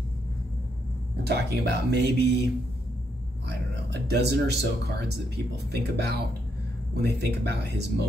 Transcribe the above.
We're talking about maybe, I don't know, a dozen or so cards that people think about when they think about his most.